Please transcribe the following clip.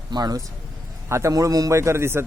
माणूस. आता मूळ मुंबईकर दिसत.